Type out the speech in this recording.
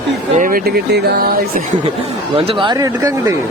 ഏ വീട്ടിൽ കിട്ടി ഗായ്സ്. കൊഞ്ചം ഭാര്യ എടുക്കാൻ കിട്ടി.